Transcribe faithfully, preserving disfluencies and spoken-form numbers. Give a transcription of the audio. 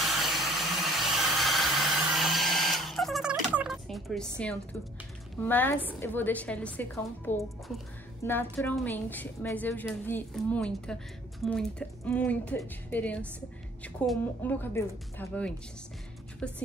cem por cento, mas eu vou deixar ele secar um pouco naturalmente, mas eu já vi muita, muita, muita diferença de como o meu cabelo tava antes. Tipo assim,